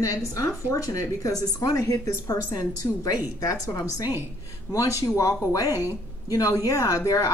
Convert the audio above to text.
And it's unfortunate because it's going to hit this person too late. That's what I'm saying. Once you walk away, you know, yeah, their